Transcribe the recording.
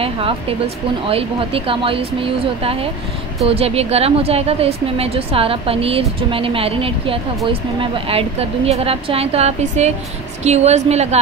Half table spoon oil, बहुत ही कम oil इसमें use होता है। तो जब ये गर्म हो जाएगा तो इसमें मैं जो सारा पनीर जो मैंने मैरिनेट किया था वो इसमें मैं ऐड कर दूंगी। अगर आप चाहें तो आप इसे स्क्यूअर्स में लगा